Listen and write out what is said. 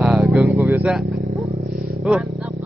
Ageng pemirsa.